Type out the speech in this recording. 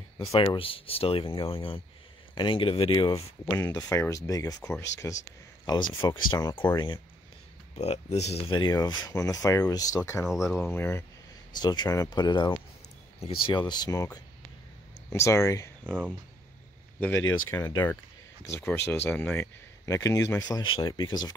The fire was still even going on. I didn't get a video of when the fire was big, of course, because I wasn't focused on recording it. But this is a video of when the fire was still kind of little and we were still trying to put it out. You can see all the smoke. I'm sorry, the video is kind of dark because of course it was at night, and I couldn't use my flashlight because of